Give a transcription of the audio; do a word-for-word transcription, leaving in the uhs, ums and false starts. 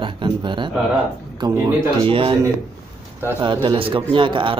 Arahkan barat. Barat. Kemudian uh, teleskopnya ke arah.